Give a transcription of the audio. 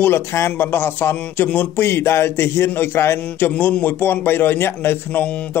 មូលដ្ឋានបណ្ដោះអាសន្នចំនួន2 ដែលទាហានអ៊ុយក្រែនចំនួន1300នាក់នៅក្នុង។